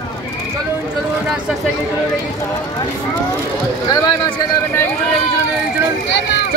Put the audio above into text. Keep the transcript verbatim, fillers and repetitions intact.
চলুন চলুন, আস্তে আস্তে এগিয়ে চলুন, এগিয়ে চলুন। দাদা ভাই মাঝখানে যাবেন না, এগিয়ে চলুন, এগিয়ে চলুন, এগিয়ে চলুন।